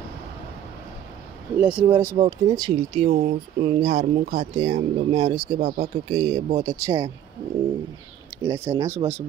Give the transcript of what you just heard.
लहसुन वगैरह सुबह उठ के ना छीलती हूँ, निहार मुँह खाते हैं हम लोग, मैं और इसके पापा, क्योंकि ये बहुत अच्छा है लहसुन ना सुबह सुबह।